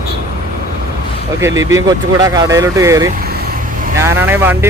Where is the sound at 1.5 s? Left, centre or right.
Right.